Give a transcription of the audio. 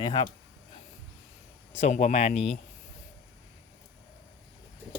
นะครับ ทรงประมาณนี้